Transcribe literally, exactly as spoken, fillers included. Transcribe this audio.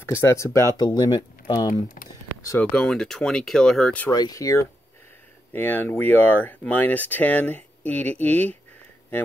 Because that's about the limit. Um, so going to twenty kilohertz right here, and we are minus ten E to E, and